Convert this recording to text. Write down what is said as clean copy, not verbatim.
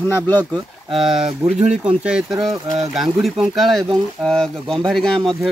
Block ଗୁରୁଝୁଳି ପଞ୍ଚାୟତର ଗାଙ୍ଗୁଡ଼ି ପଙ୍କାଳ ଏବଂ ଗମ୍ଭାରୀ ଗାଁ ମଧ୍ୟ।